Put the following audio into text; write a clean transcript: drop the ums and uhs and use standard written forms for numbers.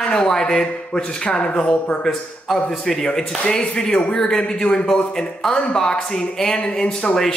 I know I did, which is kind of the whole purpose of this video. In today's video, we are going to be doing both an unboxing and an installation.